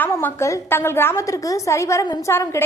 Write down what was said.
மக்கள் தங்கள் கிராமத்திற்கு சரிவர மின்சாரம்.